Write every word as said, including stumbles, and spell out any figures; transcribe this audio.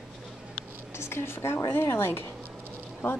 Just kind of forgot we're there. Like, well,